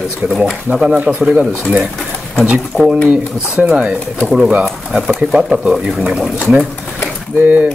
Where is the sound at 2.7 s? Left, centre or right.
Left.